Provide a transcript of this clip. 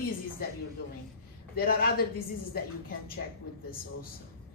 Diseases that you're doing. There are other diseases that you can check with this also.